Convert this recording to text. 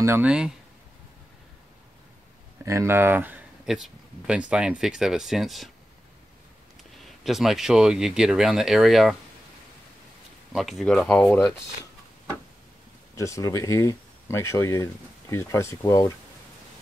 Down there, and it's been staying fixed ever since. Just make sure you get around the area. Like if you've got a hole that's just a little bit here, make sure you use PlasticWeld.